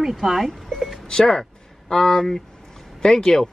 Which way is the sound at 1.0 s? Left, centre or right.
Centre.